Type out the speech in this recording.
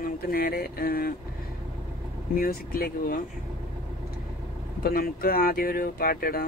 നമുക്ക് നേരെ മ്യൂസിക്കിലേക്ക് പോവാം. അപ്പോൾ നമുക്ക് ആദ്യം ഒരു പാട്ടിടാം.